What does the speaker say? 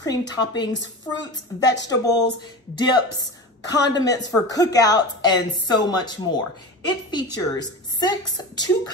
Cream toppings, fruits, vegetables, dips, condiments for cookouts, and so much more. It features 6 2-cup